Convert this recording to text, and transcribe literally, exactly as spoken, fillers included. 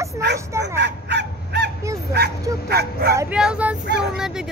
Hoş deme. Yazık. Çok tatlılar. Birazdan size onları da